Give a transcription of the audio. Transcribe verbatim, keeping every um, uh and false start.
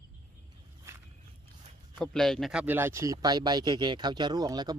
ก็แปลกนะครับ เวลาฉีดไปใบแก่ๆเขาจะร่วงแล้วก็